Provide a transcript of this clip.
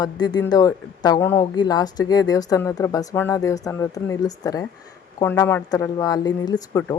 ಮಧ್ಯದಿಂದ ತಗೊಂಡೋಗಿ ಲಾಸ್ಟಿಗೆ ದೇವಸ್ಥಾನದ ಹತ್ರ, ಬಸವಣ್ಣ ದೇವಸ್ಥಾನದ ಹತ್ರ ನಿಲ್ಲಿಸ್ತಾರೆ. ಕೊಂಡ ಮಾಡ್ತಾರಲ್ವ, ಅಲ್ಲಿ ನಿಲ್ಲಿಸ್ಬಿಟ್ಟು.